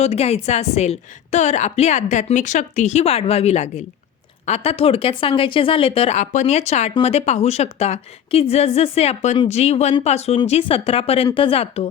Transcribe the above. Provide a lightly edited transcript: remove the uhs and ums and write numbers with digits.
शोध घ्यायचा असेल तर आपली आध्यात्मिक शक्ती ही वाढवावी लागेल. आता थोडक्यात सांगायचे झाले तर आपण या चार्टमध्ये पाहू शकता की जसजसे आपण G1पासून G17पर्यंत जातो.